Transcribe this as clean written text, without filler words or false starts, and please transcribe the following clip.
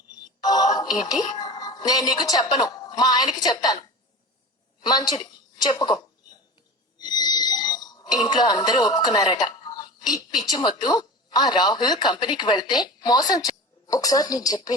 ఏంటి? నేను నీకు చెప్పను, మా ఆయనకి చెప్తాను. మంచిది, చెప్పుకో. ఇంట్లో అందరూ ఒప్పుకున్నారట. ఈ పిచ్చి మొద్దు ఆ రాహుల్ కంపెనీకి వెళ్తే మోసం ఒకసారి నేను చెప్పేది.